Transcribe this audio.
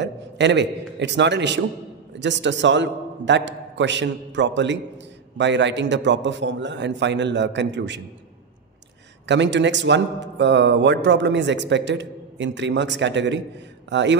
Anyway, it's not an issue. Just solve that question properly by writing the proper formula and final conclusion. Coming to next one, word problem is expected in 3 marks category. Even